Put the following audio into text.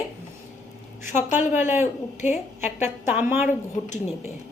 সকালবেলায় উঠে একটা তামার ঘটি নেবে।